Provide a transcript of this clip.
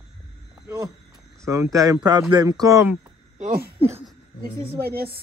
No. Sometime problem come. No. This is when you